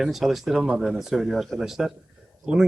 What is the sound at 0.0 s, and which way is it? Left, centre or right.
Speech, centre.